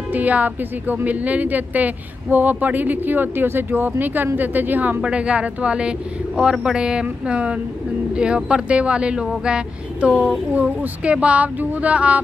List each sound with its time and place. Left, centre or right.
0.1 s a woman's voice: right
5.0 s a woman's voice: centre